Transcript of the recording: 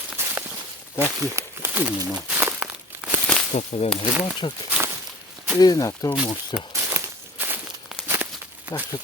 Так їх і нема. Тут один грибочок і на тому все. Так що.